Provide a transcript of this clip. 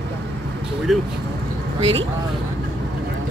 That's what we do. Really?